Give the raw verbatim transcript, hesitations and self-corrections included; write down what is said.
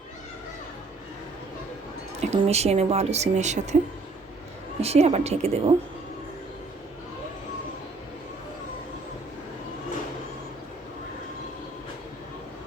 এখন মিশিয়ে নেব আলু সিমের সাথে, মিশিয়ে আবার ঢেকে দেব।